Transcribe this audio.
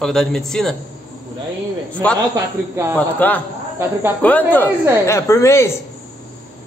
Faculdade de Medicina? Por aí, velho. Não, 4K. 4K? 4K por Quanto? mês, velho. É, por mês.